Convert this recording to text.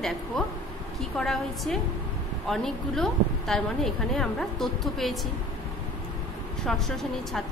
দেখো কি করা হয়েছে, অনেকগুলো, তার মানে এখানে আমরা তথ্য পেয়েছি। ষষ্ঠ শ্রেণীর ছাত্র।